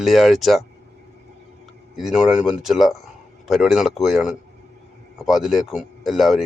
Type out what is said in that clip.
വെള്ളിയാഴ്ച ഇതിനോടനുബന്ധിച്ചുള്ള പരിപാടി നടക്കുകയാണ്. അപ്പോൾ അതിലേക്കും എല്ലാവരെയും.